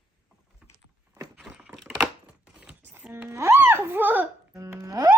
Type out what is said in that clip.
Знову.